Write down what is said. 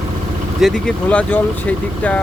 যেদিকে ঘোলা জল সেই দিকটা।